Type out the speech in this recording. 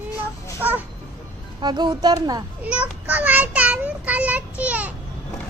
अगं उतर ना. नको, मला डान्स करायची आहे.